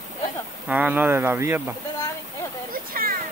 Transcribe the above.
Ah, no, de la vieja.